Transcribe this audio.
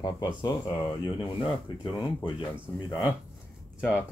바빠서 연애운이나 그 결혼은 보이지 않습니다. 자.